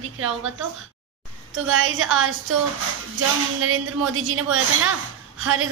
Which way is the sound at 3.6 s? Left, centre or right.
Right.